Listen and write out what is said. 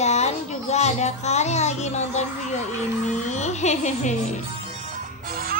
Juga ada kan yang lagi nonton video ini.